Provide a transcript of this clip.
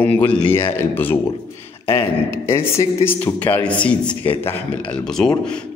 تنقل ليها البذور. And insects to carry seeds، لكي تحمل البذور.